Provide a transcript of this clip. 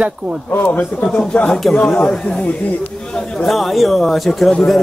Racconto. Oh, No, io cercherò di dare.